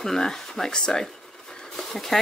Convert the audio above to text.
On there, like so.